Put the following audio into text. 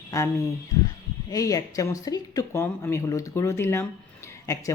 আমি এই 1 চামচ থেকে একটু কম আমি হলুদ গুঁড়ো দিলাম, 1 চামচ।